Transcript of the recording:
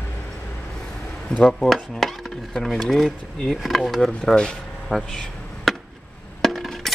Два поршня Intermediate и Overdrive Hatch.